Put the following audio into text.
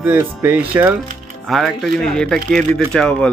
Special. আর একটা জিনিস, এটা কে দিতে চাও বলো?